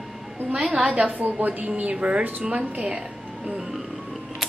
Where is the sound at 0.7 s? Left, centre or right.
Right.